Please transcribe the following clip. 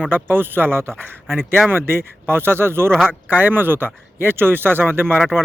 मोठा पाऊस झाला होता आणि त्यामध्ये पावसाचा जोर हा कायमच होता. या 24 तासामध्ये मराठवाडा.